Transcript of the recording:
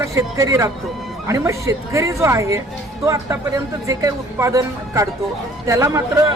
शेतकरी राबतो आणि मग शेतकरी जो आहे तो आतापर्यंत जे काही उत्पादन काढतो त्याला मात्र.